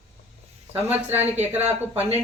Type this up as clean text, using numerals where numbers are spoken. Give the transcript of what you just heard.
సంవత్సరానికి ఎకరాకు 12.